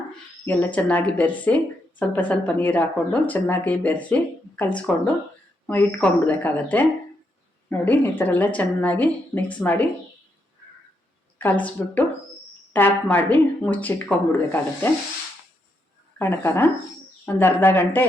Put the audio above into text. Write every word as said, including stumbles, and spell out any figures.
ಎಲ್ಲ ಚೆನ್ನಾಗಿ ಬೆರೆಸಿ, ಸ್ವಲ್ಪ ಸ್ವಲ್ಪ ನೀರು ಹಾಕ್ಕೊಂಡು ಚೆನ್ನಾಗಿ ಬೆರೆಸಿ ಕಲಿಸ್ಕೊಂಡು ಇಟ್ಕೊಂಡ್ಬಿಡ್ಬೇಕಾಗತ್ತೆ. ನೋಡಿ, ಈ ಥರ ಎಲ್ಲ ಚೆನ್ನಾಗಿ ಮಿಕ್ಸ್ ಮಾಡಿ ಕಲಿಸ್ಬಿಟ್ಟು ಟ್ಯಾಪ್ ಮಾಡಿ ಮುಚ್ಚಿಟ್ಕೊಂಡ್ಬಿಡ್ಬೇಕಾಗತ್ತೆ ಕಣಕನ ಒಂದು ಅರ್ಧ ಗಂಟೆ.